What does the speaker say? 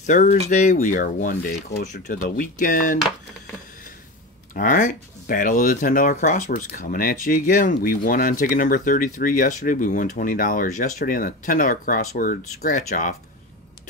Thursday. We are one day closer to the weekend. All right, Battle of the $10 Crosswords coming at you again. We won on ticket number 33 yesterday. We won $20 yesterday on the $10 crossword scratch off.